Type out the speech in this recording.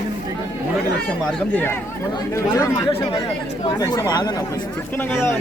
3 లక్ష మార్గం చేయాలి. ఒక నిమిషం ఆగండి, ఒక నిమిషం. చెప్తున్నాం కదా.